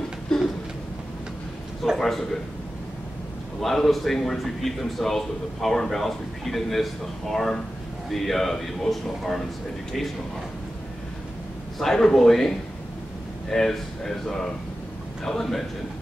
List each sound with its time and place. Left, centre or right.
0.3 s a sound: centre
2.0 s a man's voice: centre
3.6 s a man's voice: centre
11.8 s speech: centre